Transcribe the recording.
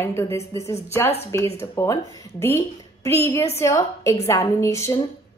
To this. This is just based upon the previous year examination.